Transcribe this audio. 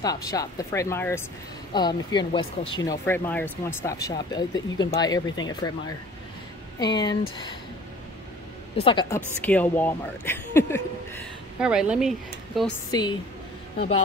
Stop shop, the Fred Meyers. If you're in the West Coast, you know Fred Meyer's one-stop shop. You can buy everything at Fred Meyer. And it's like an upscale Walmart. All right, let me go see about.